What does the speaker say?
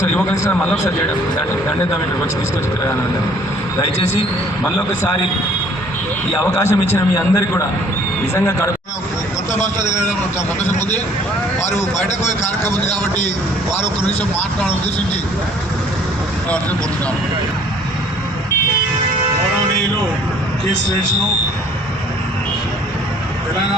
యువకులు మళ్ళీ ఒకసారి చేయడం దండేద్దాం, ఇక్కడికి వచ్చి తీసుకొచ్చి పిల్లగానే. దయచేసి మళ్ళొకసారి ఈ అవకాశం ఇచ్చిన మీ అందరికీ కూడా నిజంగా కడుపు కొత్త భాష దగ్గర చాలా సంతోషం ఉంది. వారు బయటకు పోయే కార్యక్రమం ఉంది కాబట్టి వారు ఒక నిమిషం మాట్లాడాలని ఉద్దేశించి కోరుతున్నాను. గౌరవనీయులు కె సురేష్ను తెలంగాణ.